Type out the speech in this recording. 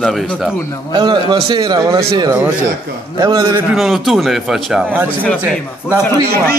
Questa. Notturna, buonasera, buonasera, buonasera. È una delle prime notturne che facciamo. Anzi, forse la prima. La prima.